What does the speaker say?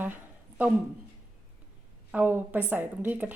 ต้ม เอาไปใส่ตรงที่กระทะ